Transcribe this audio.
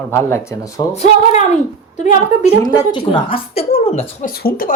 আমার ভালো লাগছে না, শো। শোবো না আমি, তুমি আমাকে বিরক্ত করছো। চিল্লাচ্ছ কেন? আসতে বলো না, সবাই শুনতে।